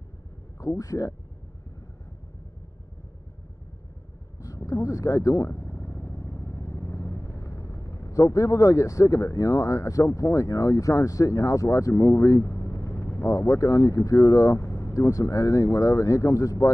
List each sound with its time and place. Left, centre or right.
0.6 s speech: left
4.4 s speech: left